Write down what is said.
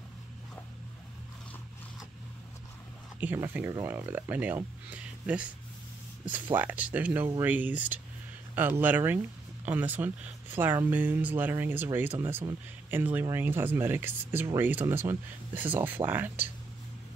You hear my finger going over that, my nail. This is flat. There's no raised lettering on this one. Flower Moon's lettering is raised on this one. Ensley Reign Cosmetics is raised on this one. This is all flat.